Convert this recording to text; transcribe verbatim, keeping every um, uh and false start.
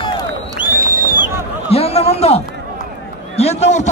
Endi bunda. Endi o'rta.